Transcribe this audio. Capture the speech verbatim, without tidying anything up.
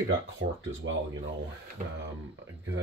It got corked as well, you know, um, because I.